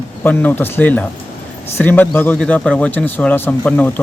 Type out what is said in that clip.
संपन्न होत असलेला श्रीमद भगवद्गीता प्रवचन सोहळा संपन्न होतो.